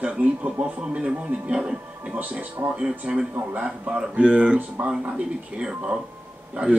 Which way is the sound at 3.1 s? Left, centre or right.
Centre.